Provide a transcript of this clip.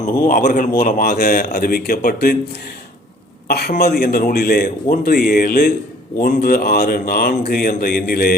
அவர்கள் மூலமாக அறிவிக்கப்பட்டு அஹ்மத் என்ற நூலிலே 17164 என்ற எண்ணிலே.